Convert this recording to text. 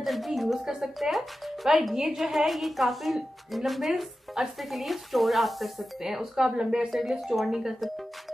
भी यूज़ कर सकते हैं, पर ये जो है ये काफ़ी लंबे अरसे के लिए स्टोर आप कर सकते हैं, उसको आप लंबे अरसे के लिए स्टोर नहीं कर सकते।